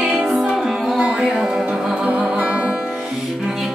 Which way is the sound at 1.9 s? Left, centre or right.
Right.